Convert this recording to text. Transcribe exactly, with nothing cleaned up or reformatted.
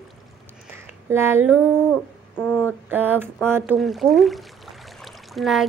Lalu uh, uh, tungku lagi.